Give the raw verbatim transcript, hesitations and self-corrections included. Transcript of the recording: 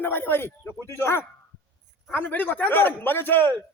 না বাইরে বাইরে। কইতে যাও। হ্যাঁ, আপনি বেরি কথা। ঘুমা গেছে।